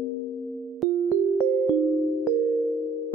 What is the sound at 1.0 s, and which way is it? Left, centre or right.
Keyboard, centre.